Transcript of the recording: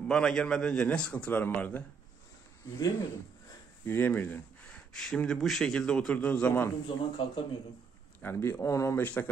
Bana gelmeden önce ne sıkıntıların vardı? Yürüyemiyordum. Yürüyemiyordun. Şimdi bu şekilde oturduğun zaman Oturduğum zaman kalkamıyordum. Yani bir 10-15 dakika.